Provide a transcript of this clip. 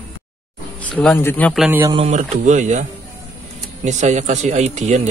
Selanjutnya plan yang nomor 2 ya. Ini saya kasih IDN ya.